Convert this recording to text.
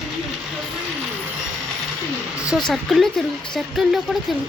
So సర్కిల్లో కూడా తిరుగు.